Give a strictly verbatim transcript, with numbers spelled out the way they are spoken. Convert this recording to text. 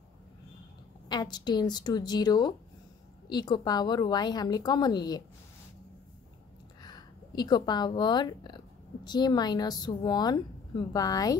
H tends to zero eco power y हामीले common लिए, eco power k minus one by।